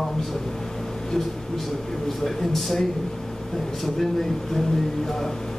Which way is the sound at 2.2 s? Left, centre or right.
Centre.